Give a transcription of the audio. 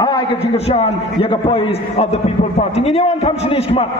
Ai ka jingkyrshan ïa ka Voice of the People Party. Ngin ïa wan kham shane shakhmat.